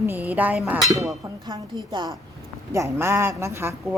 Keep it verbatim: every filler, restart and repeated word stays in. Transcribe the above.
นี้ได้มาตัวค่อนข้างที่จะ ใหญ่มากนะคะก